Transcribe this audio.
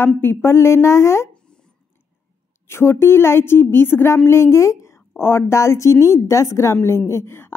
People लेना है, छोटी इलायची 20 ग्राम लेंगे और दालचीनी 10 ग्राम लेंगे।